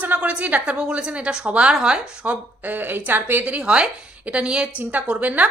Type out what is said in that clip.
আলোচনা করেছি, ডাক্তারবাবু বলেছেন এটা সবার হয়, সব এই চার পেয়েদেরই হয়, এটা নিয়ে চিন্তা করবেন না।